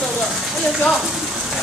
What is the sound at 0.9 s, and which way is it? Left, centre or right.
Rain on surface, centre.